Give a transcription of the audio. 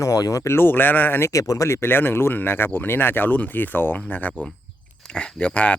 ห่ออยู่มันเป็นลูกแล้วนะอันนี้เก็บผลผลิตไปแล้วหนึ่งรุ่นนะครับผมอันนี้น่าจะเอารุ่นที่สองนะครับผม อ่ะเดี๋ยวพา